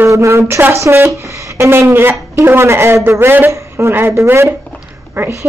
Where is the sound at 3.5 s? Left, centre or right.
Right.